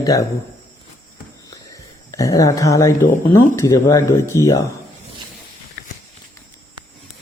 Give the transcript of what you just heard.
တတ်ဘူး။အဲ့ဒါထားလိုက်တော့နော်ဒီတစ်ပတ်တော့ကြည့်အောင်။